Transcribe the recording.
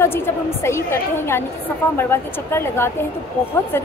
जी जब हम सई करते हैं यानी कि सफ़ा मरवा के चक्कर लगाते हैं तो बहुत ज़रूरी।